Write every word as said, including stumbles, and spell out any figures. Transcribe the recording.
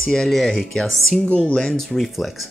L R, que é a Single Lens Reflex.